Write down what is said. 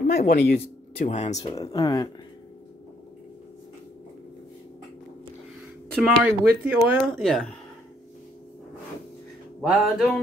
You might want to use two hands for that. All right. Tamari with the oil? Yeah. Why don't